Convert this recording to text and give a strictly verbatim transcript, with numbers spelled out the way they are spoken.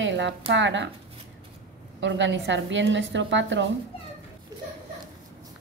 Para organizar bien nuestro patrón.